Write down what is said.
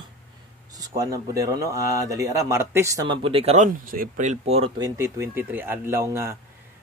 Sus, kuan na pud no, dali ara Martes naman pud karon. So April 4, 2023, adlaw nga.